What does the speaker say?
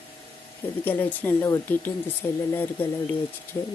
ஃபெவிக்காலை வச்சு நல்லா ஒட்டிட்டு இந்த சைட்லலாம் இருக்கெல்லாம் அப்படி வச்சுட்டு.